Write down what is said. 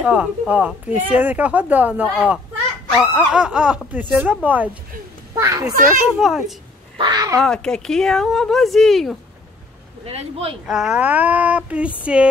Ó, ó, princesa fica rodando, ó. Ó, ó, ó, ó, princesa morde. Princesa morde. Ó, que aqui é um amorzinho. Ela é de boinha. Ah, princesa.